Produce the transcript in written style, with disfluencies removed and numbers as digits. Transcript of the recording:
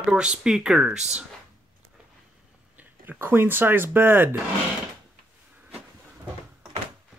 Outdoor speakers. A queen size bed.